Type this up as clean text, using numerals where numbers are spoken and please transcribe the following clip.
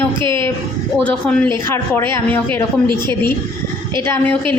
ওকে, ও যখন লেখার পরে আমি ওকে এরকম লিখে দিই। এটা আমি ওকে।